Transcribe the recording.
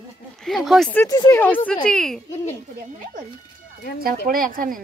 ହସୁଛି ସେ, ହସୁଛି। ଚାଲ ପଳେଇ।